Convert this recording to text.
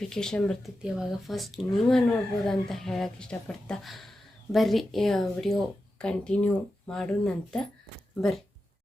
Notification ಬರ್ತೈತಿ, ಅವಾಗ first ನೀವೇ ನೋಡ್ಬೋದು ಅಂತ ಹೇಳಕ್ಕೆ ಇಷ್ಟಪಡ್ತಾ ಬರ್ರಿ, ವಿಡಿಯೋ ಕಂಟಿನ್ಯೂ ಮಾಡೋಣಂತ ಬರ್ರಿ.